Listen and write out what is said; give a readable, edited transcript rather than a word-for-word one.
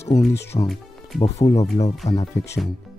Only strong, but full of love and affection.